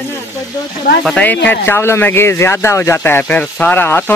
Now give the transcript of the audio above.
पता है फिर चावलों में घी ज्यादा हो जाता है, फिर सारा हाथों।